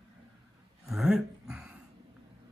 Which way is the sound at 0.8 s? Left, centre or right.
Centre.